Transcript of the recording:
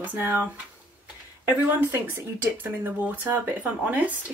Now, everyone thinks that you dip them in the water, but if I'm honest,